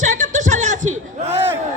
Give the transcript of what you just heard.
1971 সালে আছি।